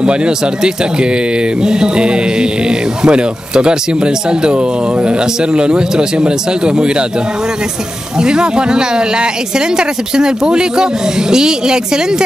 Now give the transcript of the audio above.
Compañeros artistas que, bueno, tocar siempre en Salto, hacer lo nuestro siempre en Salto es muy grato. Seguro que sí. Y vimos por un lado la excelente recepción del público y la excelente